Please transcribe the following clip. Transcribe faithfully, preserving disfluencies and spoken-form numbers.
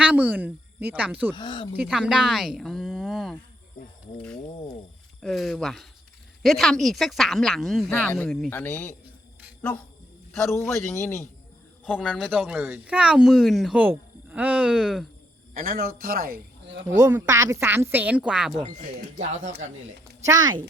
ห้าหมื่นนี่ต่ำสุดที่ทำได้อ๋อ โอ้โห เออว่ะเดี๋ยวทำอีกสักสามหลังห้าหมื่นนี่ อันนี้เนาะถ้ารู้ว่าอย่างนี้นี่ ห้องนั้นไม่ต้องเลย เก้าหมื่นหกเออ อันนั้นเราเท่าไหร่ โหมันปลาไปสามแสนกว่าบ่ แสนยาวเท่ากันนี่แหละ ใช่